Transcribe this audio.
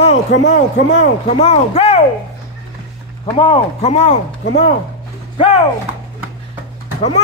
On, come on, come on, come on, go! Come on, come on, come on, go! Come on.